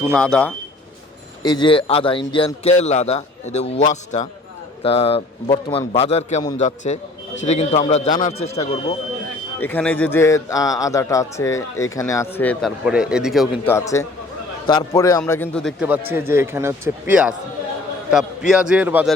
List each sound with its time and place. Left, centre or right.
0.2 s a man's voice: centre
1.4 s a man's voice: centre
9.6 s a man's voice: centre
12.8 s a man's voice: centre
13.7 s a man's voice: centre